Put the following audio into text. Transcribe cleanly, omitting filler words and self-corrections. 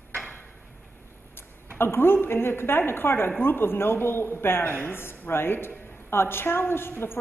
A group, in the Magna Carta, a group of noble barons, right, challenged for the